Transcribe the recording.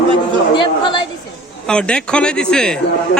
ও day খোলাই দিছে।